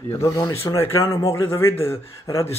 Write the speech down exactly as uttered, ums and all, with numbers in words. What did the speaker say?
Dobro, oni su na ekranu mogli da vide, radi.